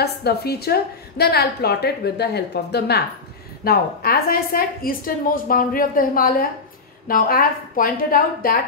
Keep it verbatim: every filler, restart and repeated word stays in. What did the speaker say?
The feature, then I'll plot it with the help of the map. Now, as I said, easternmost boundary of the Himalaya. Now, I have pointed out that